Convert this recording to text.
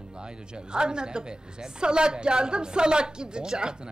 Ayrıca özel Anladım. işlem ve özel Salak geldim, salak gideceğim.